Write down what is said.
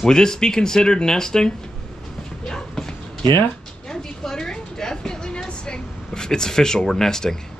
Would this be considered nesting? Yeah. Yeah? Yeah, decluttering, definitely nesting. It's official, we're nesting.